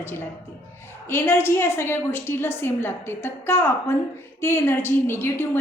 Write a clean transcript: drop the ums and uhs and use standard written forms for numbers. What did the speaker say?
लागते. एनर्जी या सगळ्या गोष्टीला सेम लागते, तर का आपण ते एनर्जी निगेटिव्ह?